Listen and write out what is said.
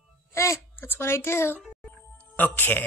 That's what I do. Okay.